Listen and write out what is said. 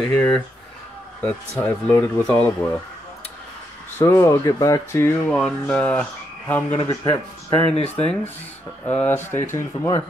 Here that I've loaded with olive oil. So I'll get back to you on how I'm going to be preparing these things. Stay tuned for more.